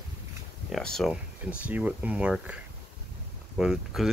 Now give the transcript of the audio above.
Yeah, so you can see what the mark, well, because